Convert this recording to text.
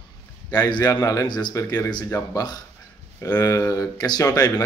Gars yi, ziar naa leen, j'espère que yéen a ngi si jàmm bu baax. Question tey bi nag.